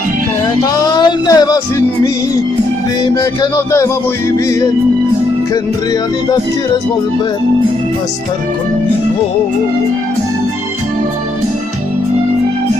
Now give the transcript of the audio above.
¿Qué tal te va sin mí? Dime que no te va muy bien, que en realidad quieres volver a estar conmigo.